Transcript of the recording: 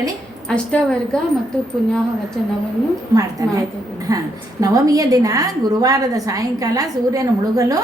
ಅಷ್ಟವರ್ಗ ಮತ್ತು ಪುಣ್ಯಾಹವಚನವನ್ನು ಮಾಡ್ತಾನೆ. ನವಮಿಯ ದಿನ ಗುರುವಾರದ ಸಾಯಂಕಾಲ ಸೂರ್ಯನ ಮುಳುಗಲು.